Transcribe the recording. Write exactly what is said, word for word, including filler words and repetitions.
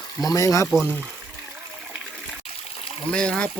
Mamayang hapon. Mamayang hapon.